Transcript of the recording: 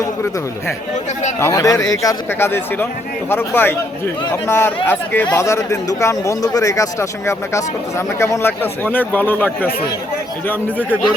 উপকৃত হইল। হ্যাঁ। আমাদের এই কাজে ছিল। তো ফারুক ভাই, আপনার আজকে বাজারের দিন দোকান বন্ধ করে এই কাজটার সঙ্গে আপনার কাজ করতেছে, আপনার কেমন লাগতেছে? অনেক ভালো লাগতেছে, এটা আমি নিজেকে।